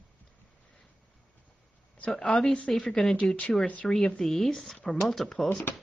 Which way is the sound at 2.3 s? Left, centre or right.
Left.